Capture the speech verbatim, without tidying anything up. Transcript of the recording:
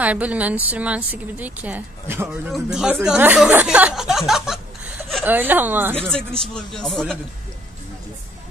Her bölüm endüstri mühendisi gibi değil ki. Öyle de demeseydin. Öyle ama. Gerçekten iş bulabiliyorsun. Ama öyle de.